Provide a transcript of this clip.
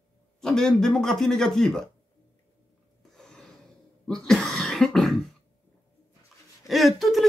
Vous avez une démographie négative. Et toutes les